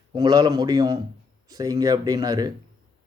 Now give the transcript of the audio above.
உங்களால் முடியும், செய்யுங்க அப்படின்னாரு.